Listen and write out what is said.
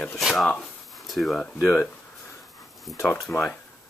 At the shop to do it. And talk to my